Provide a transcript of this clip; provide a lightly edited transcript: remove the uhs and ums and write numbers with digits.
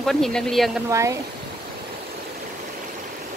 ก้อนหินเรียงๆกันไว้